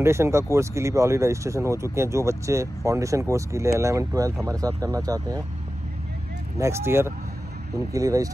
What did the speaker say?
Foundation का course के लिए भी ऑलरेडी रजिस्ट्रेशन हो चुके हैं। जो बच्चे फाउंडेशन कोर्स के लिए 11th 12th हमारे साथ करना चाहते हैं नेक्स्ट ईयर, उनके लिए।